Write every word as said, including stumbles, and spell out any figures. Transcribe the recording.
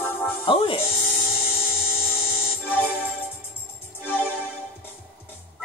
Oh yeah.